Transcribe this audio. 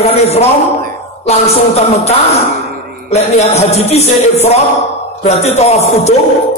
Ihram langsung ke Mekah, lek niat haji dhisik ifrad berarti tawaf kudum.